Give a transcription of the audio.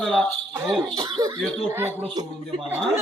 हो येतो, टोपडं सोडून दे मला.